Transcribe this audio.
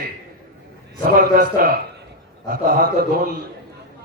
जबरदस्त. आता हा तर दोन.